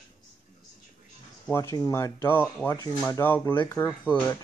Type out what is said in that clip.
Watching my dog lick her foot.